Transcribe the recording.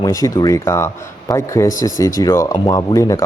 ဝန်ရှိသူတွေကဗိုက်ခွဲစစ်ဆေးကြည့်တော့အမွာဘူးလေးနှစ်